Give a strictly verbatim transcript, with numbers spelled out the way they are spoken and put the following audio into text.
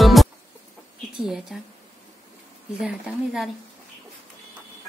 Cái chỉ à Trắng? Đi ra, Trắng đi ra đi.